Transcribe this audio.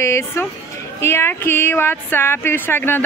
E aqui o WhatsApp e o Instagram.